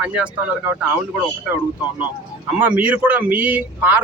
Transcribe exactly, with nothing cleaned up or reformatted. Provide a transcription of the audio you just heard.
పనిచేస్తా ఉన్నారు కాబట్టి ఆవిడ కూడా ఒకటే అడుగుతా ఉన్నాం, అమ్మ మీరు కూడా మీ పార్.